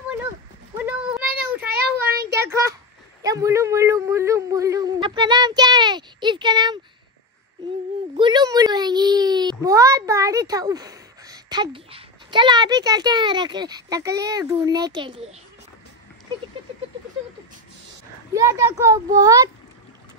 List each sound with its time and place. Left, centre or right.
0.7 s child singing: centre
1.7 s child singing: right
2.4 s a sound: centre
3.2 s yodeling: centre
8.2 s a sound: centre
18.3 s a child's voice: centre